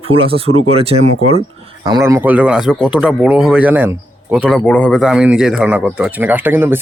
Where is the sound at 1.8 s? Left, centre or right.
Centre.